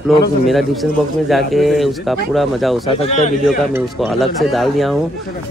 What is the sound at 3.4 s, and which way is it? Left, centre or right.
Speech, centre.